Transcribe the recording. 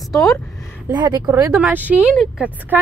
Store لهذيك ال Red Machine. كتسكان.